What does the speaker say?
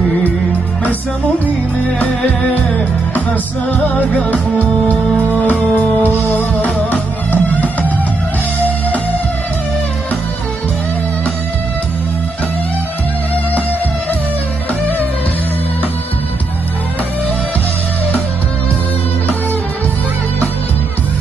Μέσα μου μείνε, θα σ' αγαπώ.